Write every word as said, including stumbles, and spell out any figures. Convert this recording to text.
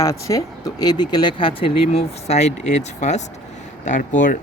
আছে। তো এদিকে লেখা আছে remove side age first, তারপর।